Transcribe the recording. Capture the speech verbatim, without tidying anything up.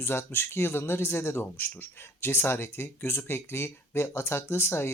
Yüz altmış iki yılında Rize'de doğmuştur. Cesareti, gözü pekliği ve ataklığı sayesinde.